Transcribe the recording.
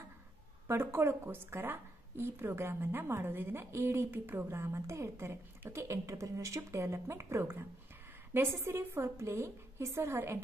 ಪಡ್ಕೊಳ್ಳೋಕ್ಕೋಸ್ಕರ ಈ ಪ್ರೋಗ್ರಾಮನ್ನು ಮಾಡೋದು. ಇದನ್ನು ADP program ಅಂತ ಹೇಳ್ತಾರೆ. Okay, entrepreneurship development programme necessary for playing his or her.